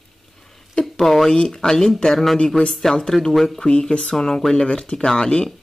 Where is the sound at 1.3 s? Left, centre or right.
Left.